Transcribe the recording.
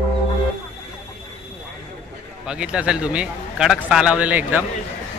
बघितलं असेल तुम्ही, कडक सालावलेलं एकदम.